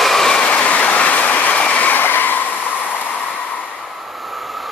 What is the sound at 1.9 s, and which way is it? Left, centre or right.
Train, left.